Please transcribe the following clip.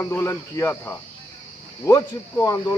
आंदोलन किया था, वो चिपको आंदोलन।